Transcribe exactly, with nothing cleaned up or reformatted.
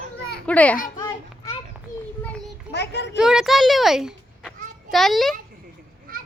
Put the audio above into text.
कुठे या? पिवळं चालली बाई, चालली.